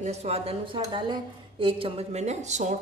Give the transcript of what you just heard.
स्वाद अनुसार डाला है। 1 चम्मच मैंने सौंठ।